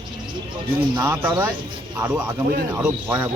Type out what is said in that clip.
যদি না তাড়ায়, আরও আগামী দিন আরও ভয়াবহ।